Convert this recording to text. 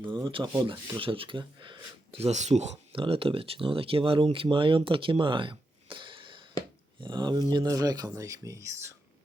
No, trzeba podlać troszeczkę. To za sucho. No ale to wiecie, no takie warunki mają, takie mają. Ja bym nie narzekał na ich miejscu.